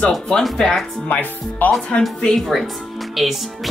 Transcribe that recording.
So fun fact, my all-time favorite is